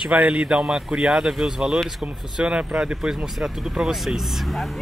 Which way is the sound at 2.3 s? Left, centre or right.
Centre.